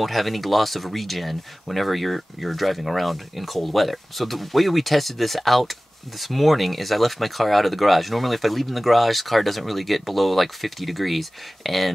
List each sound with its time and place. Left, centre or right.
0.0 s speech: centre